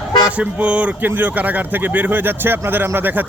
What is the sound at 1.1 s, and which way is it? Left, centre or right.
Speech, right.